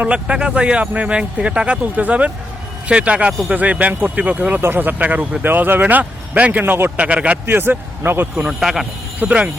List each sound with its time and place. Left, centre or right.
0.1 s speech: centre
7.4 s speech: right
8.4 s a man's voice: centre
9.2 s speech: right